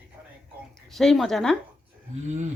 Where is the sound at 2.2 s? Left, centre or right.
Right.